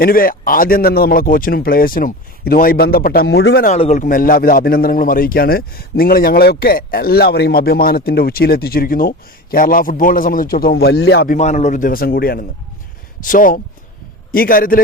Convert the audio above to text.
Anyway, ആദ്യം തന്നെ നമ്മളെ കോച്ചിനും പ്ലേയേഴ്സിനും ഇതുമായി ബന്ധപ്പെട്ട മുഴുവൻ ആളുകൾക്കും എല്ലാവിധ അഭിനന്ദനങ്ങളും അറിയിക്കുകയാണ്. നിങ്ങൾ ഞങ്ങളെയൊക്കെ എല്ലാവരെയും അഭിമാനത്തിന്റെ ഉച്ചിയിലെത്തിച്ചിരിക്കുന്നു. കേരള ഫുട്ബോളിനെ സംബന്ധിച്ചിടത്തോളം വലിയ അഭിമാനമുള്ളൊരു ദിവസം കൂടിയാണിന്ന്. സോ ഈ കാര്യത്തിലേക്ക്.